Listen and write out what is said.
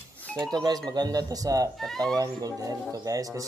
So ito guys, maganda to sa katawan, gold hair to guys. Kasi